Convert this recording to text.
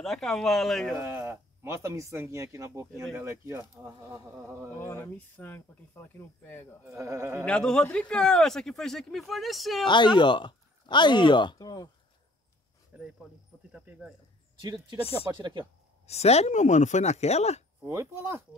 Da cavala aí, ó. Ah, mostra a miçanguinha aqui na boquinha dela aqui, ó. Ó, na miçanga, pra quem fala que não pega, ó. Filha do Rodrigão, essa aqui foi você que me forneceu, tá? Aí, ó. Aí, ó. Pera aí, Paulinho, vou tentar pegar ela. Tira aqui, ó. Pode tirar aqui, ó. Sério, meu mano? Foi naquela? Foi, pô lá.